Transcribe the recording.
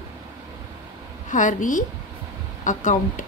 Hari account.